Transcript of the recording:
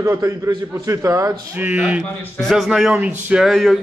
O tej imprezie poczytać i zaznajomić się.